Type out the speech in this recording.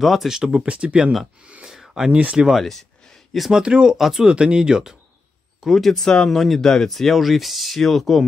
20, чтобы постепенно они сливались. И смотрю, отсюда-то не идет. Крутится, но не давится. Я уже и силком,